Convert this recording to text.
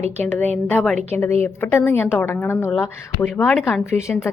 പഠിക്കേണ്ടത്, എന്താ പഠിക്കേണ്ടത്, എപ്പെട്ടെന്ന് ഞാൻ തുടങ്ങണം എന്നുള്ള ഒരുപാട് കൺഫ്യൂഷൻസ്.